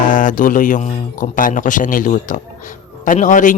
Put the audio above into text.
Dulo yung kung paano ko siya niluto. Panoorin.